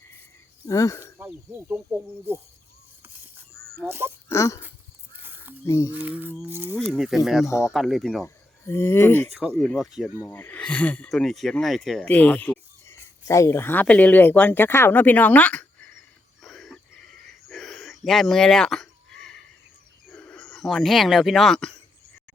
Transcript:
เออ ไฟหูจงปงอยู่ หมอบปั๊บ เอา นี่ อุ้ย มีแต่แม่ทอกันเลยพี่น้อง เออ ตัวนี้เขาเอิ้นว่าเขียดหมอบ ตัวนี้เขียดไงแท้ ติ ขาวจุ ใส่หาไปเรื่อยๆ ก่อนจะเข้าเนาะพี่น้องเนาะ ยายเมื่อยแล้ว ฮ้อนแฮงแล้วพี่น้อง